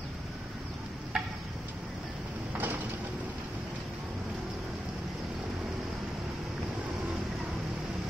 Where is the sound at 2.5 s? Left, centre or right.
Right.